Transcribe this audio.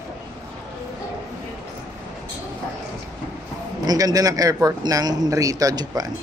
Ang ganda ng airport ng Narita, Japan.